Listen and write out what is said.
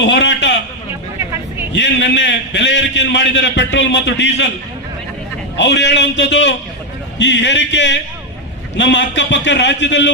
ಹೋರಾಟ ಏನ್ ನಿನ್ನೆ ಬೆಲೆ ಏರಿಕೆಯನ್ನು ಮಾಡಿದ್ದಾರೆ ಪೆಟ್ರೋಲ್ ಮತ್ತು ಡೀಸೆಲ್, ಅವ್ರು ಹೇಳುವಂಥದ್ದು ಈ ಏರಿಕೆ ನಮ್ಮ ಅಕ್ಕಪಕ್ಕ ರಾಜ್ಯದಲ್ಲೂ.